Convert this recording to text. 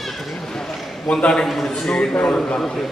முந்தானை முடிச்சு என்ற ஒரு பிளாக்.